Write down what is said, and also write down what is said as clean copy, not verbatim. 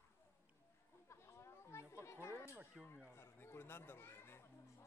やっぱこれには興味ある。あるね。これなんだろうだよね。